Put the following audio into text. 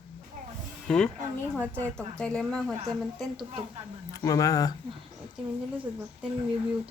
หืม ตอนนี้หัวใจตกใจเลยมากหัวใจมันเต้นตุบ มามาเหรอ ๆที่มันจะรู้สึกแบบเต้นวิววิว。